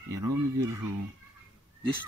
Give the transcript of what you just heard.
И ровно держу. Здесь.